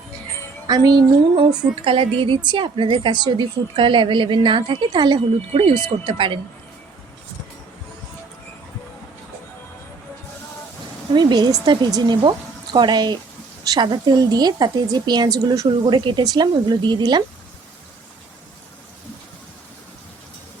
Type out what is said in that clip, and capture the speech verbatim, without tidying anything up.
আমি নুন ও food colour দিয়ে দিচ্ছি। আপনাদের কাছে যদি food colour available না থাকে তাহলে হলুদ গুঁড়ো ইউজ করতে পারেন। আমি বেরেস্তা ভেজে নেব। কড়াইয়ে সাদা তেল দিয়ে তাতে যে পেঁয়াজগুলো সরু করে কেটেছিলাম ওইগুলো দিয়ে দিলাম।